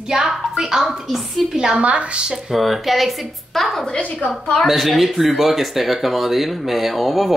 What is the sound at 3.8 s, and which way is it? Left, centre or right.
Speech, centre.